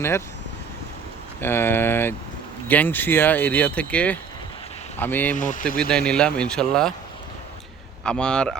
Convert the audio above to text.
গ্যাংশিয়া area থেকে আমি এই মুহূর্তে বিদায় নিলাম। ইনশাল্লাহ আমার।